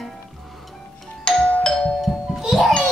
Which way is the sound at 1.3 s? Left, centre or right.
Left.